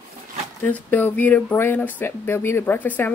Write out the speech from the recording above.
This Belvita brand of Belvita breakfast sandwich.